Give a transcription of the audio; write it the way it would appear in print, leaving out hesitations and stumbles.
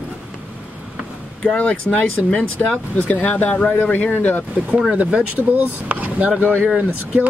Garlic's nice and minced up. Just gonna add that right over here into the corner of the vegetables. That'll go here in the skillet.